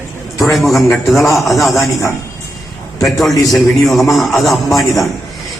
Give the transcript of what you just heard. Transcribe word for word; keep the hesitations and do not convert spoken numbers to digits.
துறைமுகம் கட்டுதலா? அது அதானி தான். Petrol diesel விநியோகமா? அது அம்பானி தான்.